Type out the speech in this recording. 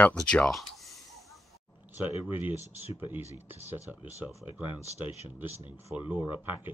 Out the jar. So it really is super easy to set up yourself a ground station listening for LoRa packets.